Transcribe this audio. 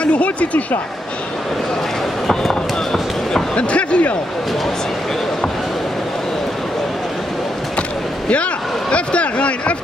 Du holst sie zu stark. Dann treffen die auch. Ja, öfter rein, öfter.